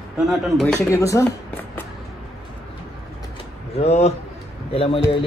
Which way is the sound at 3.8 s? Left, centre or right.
Left.